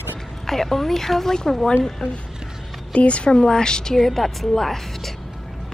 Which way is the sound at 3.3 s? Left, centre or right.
Left.